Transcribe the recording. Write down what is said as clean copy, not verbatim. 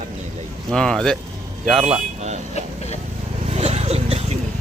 అదే యార్ల.